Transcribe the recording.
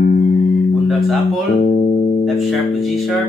Bundak sa Apple, F sharp to G sharp.